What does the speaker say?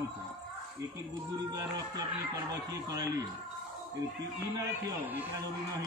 एक एक दू दू रुपया रख के अपने करबचिए करैली। ई ना रखियो, एकरा जरूरी नहीं।